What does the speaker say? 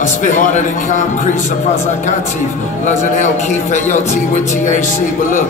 I spit harder than concrete, surprise I got teeth. Lungs in hell, Keith at yo T with THC, but look.